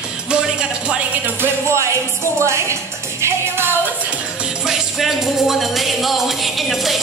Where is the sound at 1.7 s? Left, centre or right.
Right.